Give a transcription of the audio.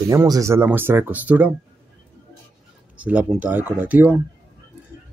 Tenemos, esa es la muestra de costura, esa es la puntada decorativa.